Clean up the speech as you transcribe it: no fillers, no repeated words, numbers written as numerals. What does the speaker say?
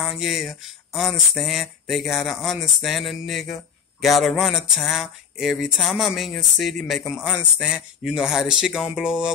Yeah, understand. They gotta understand a nigga. Gotta run a town. Every time I'm in your city, make them understand. You know how this shit gon' blow up.